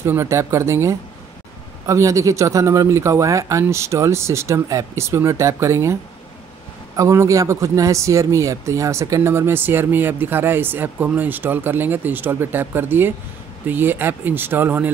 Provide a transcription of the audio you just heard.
पर हम लोग टैप कर देंगे। अब यहाँ देखिए चौथा नंबर में लिखा हुआ है uninstall system app, इस पर हम लोग टैप करेंगे। अब हम लोग यहाँ पर खोजना है शेयर मी ऐप, तो यहाँ सेकंड नंबर में शेयर मी ऐप दिखा रहा है, इस ऐप को हम लोग इंस्टॉल कर लेंगे। तो इंस्टॉल पे टैप कर दिए तो ये ऐप इंस्टॉल होने।